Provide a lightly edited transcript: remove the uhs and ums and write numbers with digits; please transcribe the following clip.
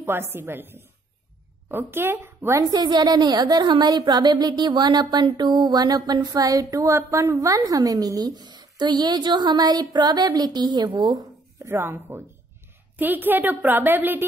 Possible है। Okay, 1 से ज्यादा नहीं। अगर हमारी प्रोबेबिलिटी 1/2, 1/5, 2/1 हमें मिली तो ये जो हमारी प्रोबेबिलिटी है वो रॉन्ग होगी। ठीक है, तो प्रोबेबिलिटी।